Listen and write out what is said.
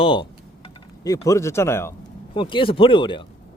이게 벌어졌잖아요. 그럼 깨서 버려버려.